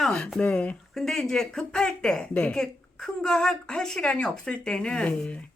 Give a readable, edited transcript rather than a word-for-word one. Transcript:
네. 근데 이제 급할 때 네. 이렇게 큰 거 할 시간이 없을 때는 네.